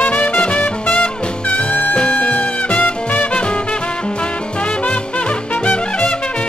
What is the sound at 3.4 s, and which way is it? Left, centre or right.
Music, left.